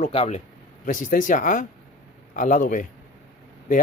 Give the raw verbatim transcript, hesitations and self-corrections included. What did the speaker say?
Cable. Resistencia A al lado B. De